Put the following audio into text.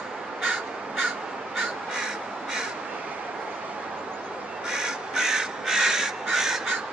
(no speech)